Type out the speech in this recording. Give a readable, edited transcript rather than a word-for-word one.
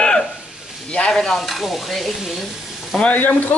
Jij bent aan het vloggen, ik niet. Maar jij moet toch